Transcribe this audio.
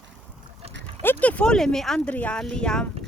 Ikke følge med Andrea, Liam.